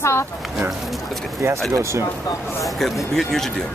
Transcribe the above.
Yeah. He has to go soon. Okay, here's your deal.